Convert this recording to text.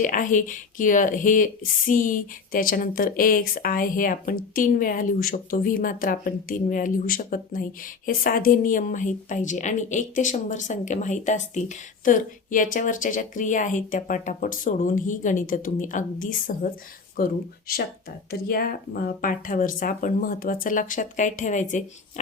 आहे की हे सी, त्याच्यानंतर एक्स, I हे आपण तीन वेळा लिहू शकतो. व्ही मात्र आपण तीन वेळा लिहू शकत नाही. हे साधे नियम माहीत पाहिजे आणि 1 ते 100 संख्या माहीत असतील तर याच्यावरच्या ज्या क्रिया आहेत त्या पटापट सोडवून ही गणितं तुम्ही अगदी सहज करू शकता. तर या पाठावरचा आपण महत्त्वाचं लक्षात काय ठेवायचे?